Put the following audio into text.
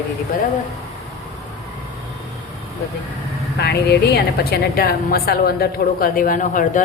દીધી, બરાબર. બધી પાણી રેડી અને પછી એને મસાલો અંદર થોડો કરી દેવાનો, હળદર.